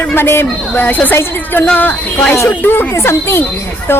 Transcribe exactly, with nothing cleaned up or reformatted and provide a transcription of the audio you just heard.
মানে সোসাইটির জন্য I should do something. তো।